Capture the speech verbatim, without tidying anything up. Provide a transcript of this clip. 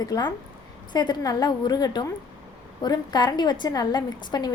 சேர்த்துக்கலாம். சேர்த்துட்டு நல்லா உருகட்டும். ஒரு கரண்டி வச்சு நல்லா மிக்ஸ் பண்ணி.